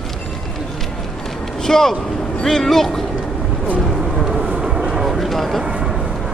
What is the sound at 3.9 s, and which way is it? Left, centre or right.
Vehicle, centre.